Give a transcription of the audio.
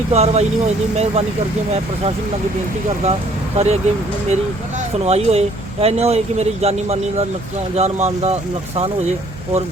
کارروائی نہیں ہوئی۔ مہربانی کر کے میں پرشاسن اگے بینتی کردا، سارے اگے میری سنوائی ہوئے، ایہہ نہ ہوئے کہ میری جانی مانی دا نقصان، جان مال دا نقصان ہو جے اور۔